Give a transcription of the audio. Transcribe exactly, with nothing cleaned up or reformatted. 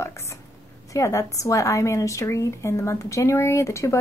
Books. So yeah, that's what I managed to read in the month of January. The two books.